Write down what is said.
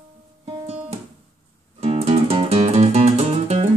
(no speech)